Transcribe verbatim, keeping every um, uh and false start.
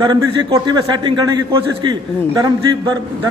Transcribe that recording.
धर्मवीर जी कोठी में सेटिंग करने की कोशिश की, धर्म जी।